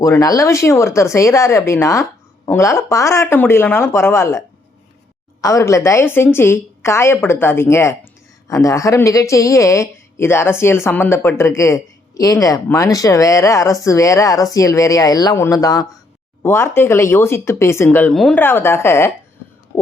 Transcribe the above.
ஒரு நல்ல விஷயம் ஒருத்தர் செய்கிறாரு அப்படின்னா உங்களால் பாராட்ட முடியலனாலும் பரவாயில்ல, அவர்களை தயவு செஞ்சு காயப்படுத்தாதீங்க. அந்த அகரம் நிகழ்ச்சியையே இது அரசியல் சம்மந்தப்பட்டிருக்கு. ஏங்க, மனுஷன் வேற, அரசு வேற, அரசியல் வேறையா, எல்லாம் ஒன்று தான். வார்த்தைகளை யோசித்து பேசுங்கள். மூன்றாவதாக,